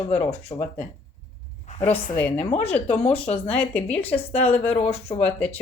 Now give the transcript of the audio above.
Вирощувати рослини. Може, тому що, знаєте, більше стали вирощувати, чи